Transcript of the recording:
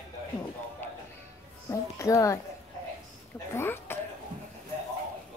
Oh my god. Go back.